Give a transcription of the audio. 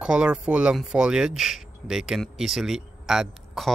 Colorful ang foliage. They can easily add